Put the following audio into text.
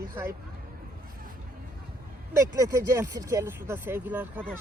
Yıkayıp bekleteceğim sirkeli suda sevgili arkadaşlar.